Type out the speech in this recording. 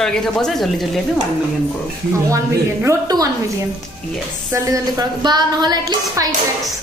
Target হ'ব যে জল্দি জল্দি আমি 1 মিলিয়ন কৰোঁ। 1 million, road to 1 million. Yes. জল্দি জল্দি কৰক বা নহ'লে এটলিষ্ট 5 lakhs।